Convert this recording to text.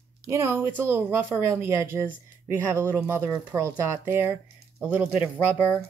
You know, it's a little rough around the edges. We have a little mother of pearl dot there, a little bit of rubber.